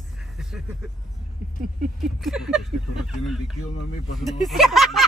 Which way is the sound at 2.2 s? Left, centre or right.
Centre.